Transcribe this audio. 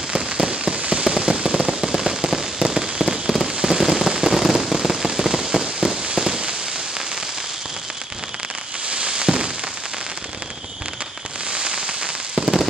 (no speech)